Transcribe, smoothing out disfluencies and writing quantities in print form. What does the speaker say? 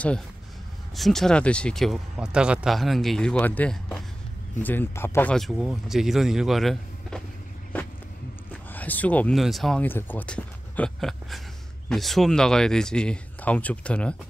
순찰하듯이 이렇게 왔다 갔다 하는 게 일과인데, 이제 바빠가지고 이제 이런 일과를 할 수가 없는 상황이 될 것 같아요. 이제 수업 나가야 되지, 다음 주부터는.